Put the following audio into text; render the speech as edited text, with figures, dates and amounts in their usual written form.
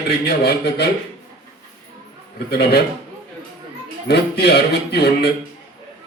வாழ்த்துக்கள். அடுத்த நபர் 161.